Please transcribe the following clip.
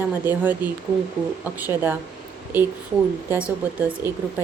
त्यामध्ये हळदी, कुंकू, अक्षदा, एक फूल, त्यासोबतच 1 रुपया.